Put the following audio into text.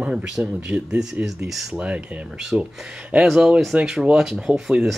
100% legit. This is the Slaghammer. So, as always, thanks for watching. Hopefully this